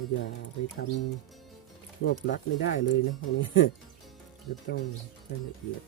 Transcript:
อย่าไปทำ รวบรัดไม่ได้เลยนะพวกนี้ จะต้องให้ละเอียด